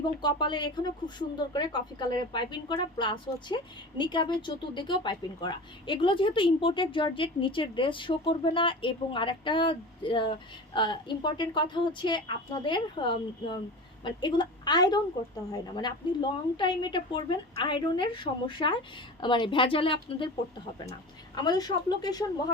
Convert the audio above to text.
এবং কপালের এখানেও খুব সুন্দর করে কফি কালারের পাইপিং করা, প্লাস হচ্ছে নিকাবের চতুর্দিকেও পাইপিং করা। এগুলো যেহেতু ইম্পোর্টেড জর্জেট, নিচের ড্রেস শো করবে না। এবং আরেকটা ইম্পর্টেন্ট কথা হচ্ছে আপনাদের মানে এগুলো আয়রন করতে হয় না, মানে আপনি লং টাইম এটা পরবেন, আয়রনের সমস্যায় মানে ভেজালে আপনাদের পড়তে হবে না। আমাদের সব লোকেশন।